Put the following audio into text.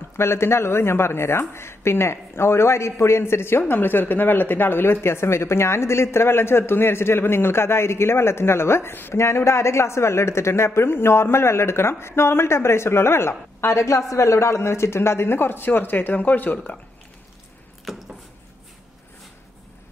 വെള്ളത്തിന്റെ അളവ് ഞാൻ പറഞ്ഞുതരാം. പിന്നെ ഓരോ അരിപ്പൊടി അനുസരിച്ചും നമ്മൾ ചേർക്കുന്ന വെള്ളത്തിന്റെ അളവിൽ വ്യത്യാസം വരും. ഇപ്പം ഞാനിതിൽ ഇത്ര വെള്ളം ചേർത്തു എന്ന് വിചാരിച്ചിട്ട് ചിലപ്പോൾ നിങ്ങൾക്ക് അതായിരിക്കില്ല വെള്ളത്തിന്റെ അളവ്. അപ്പം ഞാനിവിടെ അര ഗ്ലാസ് വെള്ളം എടുത്തിട്ടുണ്ട്. എപ്പോഴും നോർമൽ വെള്ളം എടുക്കണം, നോർമൽ ടെമ്പറേച്ചറിലുള്ള വെള്ളം. അര ഗ്ലാസ് വെള്ളം ഇവിടെ അളന്ന് വെച്ചിട്ടുണ്ട്. അതിൽ നിന്ന് കുറച്ച് കുറച്ചായിട്ട് നമുക്ക് ഒഴിച്ചു കൊടുക്കാം.